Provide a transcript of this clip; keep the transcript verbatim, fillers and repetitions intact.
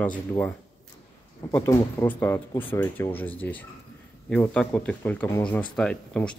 Два. А потом их просто откусываете уже здесь. И вот так вот их только можно ставить, потому что